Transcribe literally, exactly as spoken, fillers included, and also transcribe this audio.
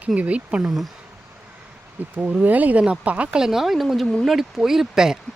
இங்கே வெயிட் பண்ணணும். இப்போ ஒருவேளை இதை நான் பார்க்கலனா இன்னும் கொஞ்சம் முன்னாடி போயிருப்பேன்.